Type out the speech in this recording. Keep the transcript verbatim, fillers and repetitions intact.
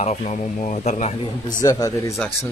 Normalement هضرنا عليهم بزاف هذا les accents.